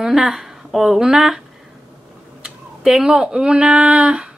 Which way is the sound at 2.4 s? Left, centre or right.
Centre.